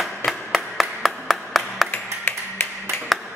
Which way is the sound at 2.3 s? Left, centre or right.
Left.